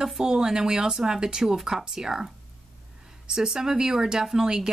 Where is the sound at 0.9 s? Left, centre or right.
Centre.